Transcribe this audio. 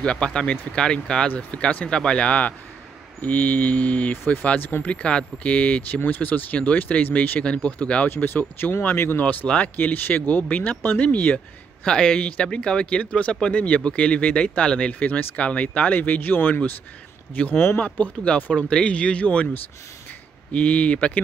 Apartamento, ficaram em casa, ficaram sem trabalhar. E foi fase complicada, porque tinha muitas pessoas que tinham 2, 3 meses chegando em Portugal. Tinha um amigo nosso lá que ele chegou bem na pandemia. Aí a gente até brincava que ele trouxe a pandemia, porque ele veio da Itália, né? Ele fez uma escala na Itália e veio de ônibus, de Roma a Portugal. Foram 3 dias de ônibus. E pra quem